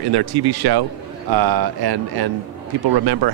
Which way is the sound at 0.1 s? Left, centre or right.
Right.